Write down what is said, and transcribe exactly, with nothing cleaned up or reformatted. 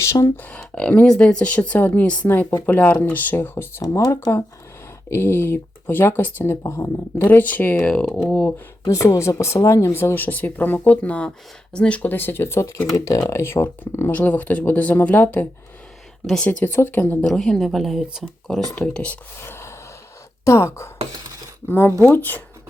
Мені здається, що це одні з найпопулярніших ось ця марка. І по якості непогано. До речі, у внизу за посиланням залишу свій промокод на знижку десять відсотків від iHerb. Можливо, хтось буде замовляти. десять відсотків на дорогі не валяються. Користуйтесь. Так, мабуть,